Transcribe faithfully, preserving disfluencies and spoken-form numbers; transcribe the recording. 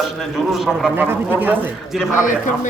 জুলুস আমরা পালন করব যেভাবে।